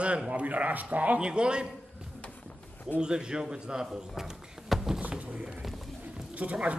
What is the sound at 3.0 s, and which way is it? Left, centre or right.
A man's voice, right.